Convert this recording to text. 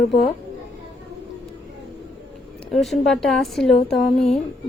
করব। রসুন বাটা আসছিল, তো আমি।